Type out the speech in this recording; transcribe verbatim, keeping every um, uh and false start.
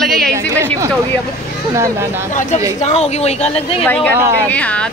लगे यहीं से मैं शिफ्ट होगी अब। ना ना ना, जब जहाँ होगी वहीं का लग देंगे। वहीं का लिखेंगे, हाँ।